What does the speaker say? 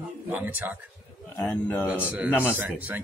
Mange tak. And That's namaste. Thank.